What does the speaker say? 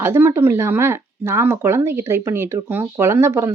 அது மட்டும் இல்லாமல் நாம் குழந்தைக்கு ட்ரை பண்ணிகிட்டு இருக்கோம். குழந்தை பிறந்த.